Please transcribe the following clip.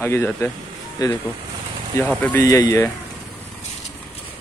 आगे जाते हैं। ये देखो यहाँ पे भी यही है।